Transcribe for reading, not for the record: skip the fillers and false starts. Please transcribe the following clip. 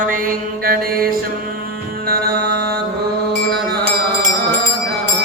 Venkatesham ననాథో ననాథ.